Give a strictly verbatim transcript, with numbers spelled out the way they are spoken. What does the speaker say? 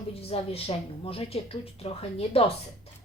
Być w zawieszeniu. Możecie czuć trochę niedosyt.